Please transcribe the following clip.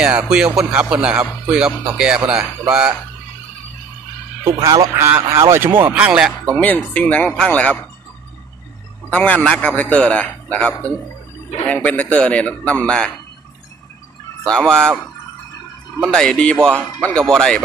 เนี่ยคุยกับคนขับเพิ่นนะครับ คุยกับเฒ่าแก่เพิ่นนะ เพิ่นว่าทุก 500 ชั่วโมงพังแหละ ต้องมีสิ่งหยังพังแหละครับ ทำงานหนักครับแทรกเตอร์นะครับ ถึงแฮ่งเป็นแทรกเตอร์นี่นำหน้า ถามว่ามันได้ดีบ่ มันก็บ่ได้